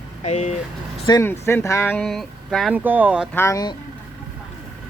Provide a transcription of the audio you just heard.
ไอ เส้นทางร้านก็ทาง